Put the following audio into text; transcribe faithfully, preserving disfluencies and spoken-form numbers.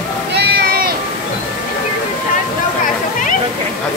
Yay! No rush, okay? Okay.